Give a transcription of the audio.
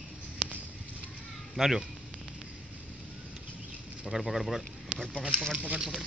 ना जो पकड़ पकड़ पकड़ पकड़ पकड़ पकड़ पकड़ पकड़।